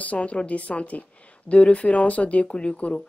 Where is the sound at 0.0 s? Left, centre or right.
Left.